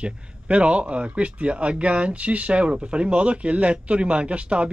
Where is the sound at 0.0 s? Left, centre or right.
Right.